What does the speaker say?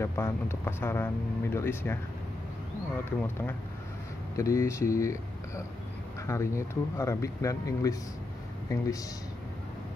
Untuk pasaran Middle East ya, Timur Tengah. Jadi si harinya itu Arabic dan English.